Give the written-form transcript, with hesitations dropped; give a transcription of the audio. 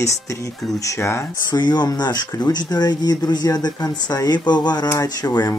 Есть три ключа. Суем наш ключ, дорогие друзья, до конца и поворачиваем.